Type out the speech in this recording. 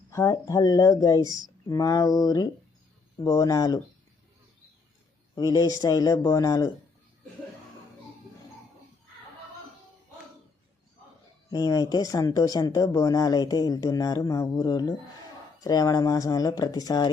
Hi hello guys, మా ఊరి Bonalu, village స్టైల్లో బోనాలు. మేమైతే సంతోషంతో బోనాలు అయితే వెళ్తున్నారు మా ఊరోళ్ళు. శ్రావణ మాసంలో ప్రతిసారి.